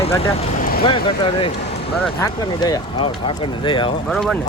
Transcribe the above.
ઘટે? કઈ ઘટે નહીં. બરોબર, ઠાકરની દયા. હા, ઠાકરની દયા હો. બરોબર ને?